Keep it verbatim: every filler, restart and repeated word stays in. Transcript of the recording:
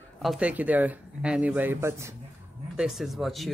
I'll take you there anyway, but this is what you